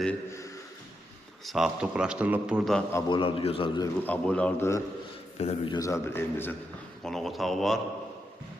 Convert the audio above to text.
Saat da quraşdırılıb burada. Aboylar da gözəl, gözəl aboylardır. Belə bir gözəl bir evimizin qonaq otağı var.